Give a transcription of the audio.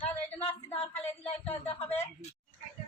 এটা নাচছি দাও, ফালে দিলে এটা হবে।